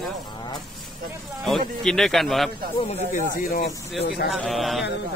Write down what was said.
ครับ เอากินด้วยกันบ่ครับ โอ้ย มันคือเป็นซีเนาะ อ๋อ